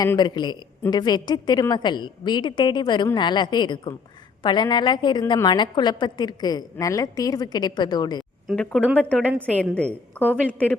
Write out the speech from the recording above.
நண்பர்களே, இன்று வெற்றி திருமகள் வீடு தேடி வரும் நாளாக இருக்கும். பல நாளாக இருந்த மனக்குழப்பத்திற்கு நல்ல தீர்வு கிடைப்பதோடு இன்று குடும்பத்துடன் சேர்ந்து கோவில்.